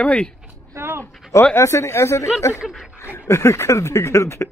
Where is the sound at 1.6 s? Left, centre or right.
Left.